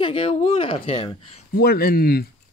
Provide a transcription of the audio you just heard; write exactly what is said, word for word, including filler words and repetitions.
Can't get a word out of him. What an...